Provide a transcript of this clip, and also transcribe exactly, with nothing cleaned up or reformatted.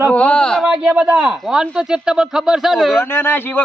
વાગ્યા બધા. ફોન તો ચેટલા ખબર છે ને. ઓગળને ના શીખો.